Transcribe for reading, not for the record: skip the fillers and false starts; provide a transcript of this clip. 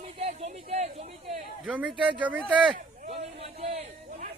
জমিতে জমিতে। জমিতে।